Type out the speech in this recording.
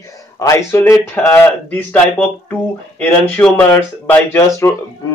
isolate this type of two enantiomers by just